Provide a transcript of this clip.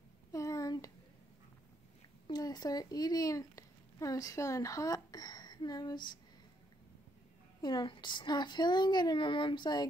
And I started eating. I was feeling hot, and I was, just not feeling good. And my mom's like,